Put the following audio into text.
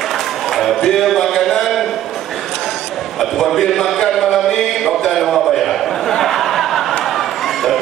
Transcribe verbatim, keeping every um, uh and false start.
Uh, bil makanan ataupun bil makan malam ni Doktor Anwar bayar.